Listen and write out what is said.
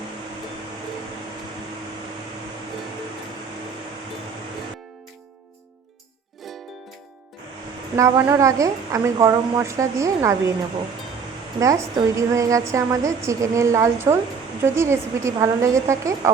নামানোর আগে আমি গরম মশলা দিয়ে নামিয়ে নেব। ব্যাস, তৈরি হয়ে গেছে আমাদের চিকেনের লাল ঝোল। যদি রেসিপিটি ভালো লেগে থাকে।